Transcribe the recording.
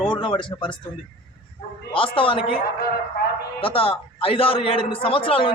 రోడ్డున పడిసిన పరిస్థితి ఉంది. వాస్తవానికి గత 5, 6, 7, 8 సంవత్సరాల.